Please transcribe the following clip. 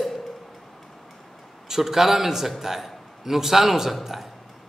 छुटकारा मिल सकता है, नुकसान हो सकता है।